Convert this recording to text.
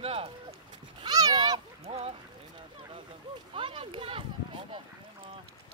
Noir.